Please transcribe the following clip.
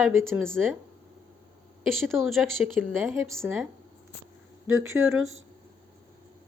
Şerbetimizi eşit olacak şekilde hepsine döküyoruz.